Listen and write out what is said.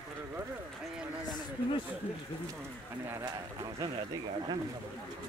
अनि आउँछन्, गर्छन्।